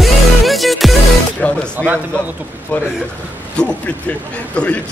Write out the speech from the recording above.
A brate, mnogo tupite. Tupite, to viče.